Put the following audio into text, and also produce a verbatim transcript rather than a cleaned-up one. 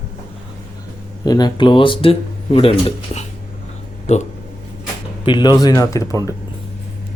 പിന്നെ ക്ലോസ്ഡ് ഇവിടെ ഉണ്ട് കേട്ടോ. പില്ലോസ് ഇതിനകത്തിരിപ്പുണ്ട്.